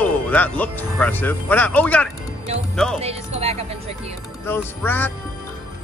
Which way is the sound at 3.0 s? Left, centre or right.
Centre.